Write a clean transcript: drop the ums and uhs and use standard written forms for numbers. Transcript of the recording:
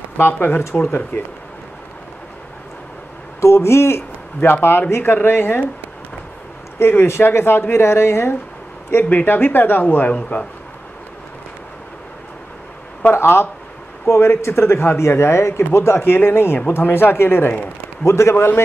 बाप का घर छोड़ करके, तो भी व्यापार भी कर रहे हैं, एक वेश्या के साथ भी रह रहे हैं, एक बेटा भी पैदा हुआ है उनका। पर आपको अगर एक चित्र दिखा दिया जाए कि बुद्ध अकेले नहीं है, बुद्ध हमेशा अकेले रहे हैं, बुद्ध के बगल में।